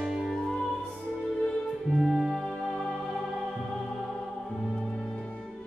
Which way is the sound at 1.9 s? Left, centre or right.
Centre.